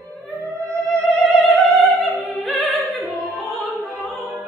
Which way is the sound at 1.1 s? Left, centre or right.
Centre.